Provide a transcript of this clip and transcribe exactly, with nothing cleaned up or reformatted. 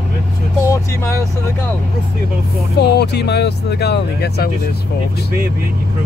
So forty miles to the gallon? Roughly about forty forty miles to the gallon. Yeah, he gets out with his, folks. If you baby it, you cruise.